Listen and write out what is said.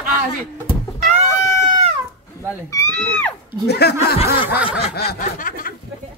Ah, sí. Dale.